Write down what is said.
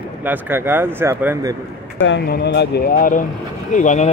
Las cagadas se aprenden. No nos la llevaron. Igual no.